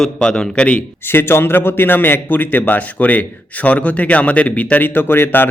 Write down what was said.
উৎপাদনকারী। সে চন্দ্রাবতী নামে এক পুরীতে বাস করে। স্বর্গ থেকে আমাদের বিতাড়িত করে তার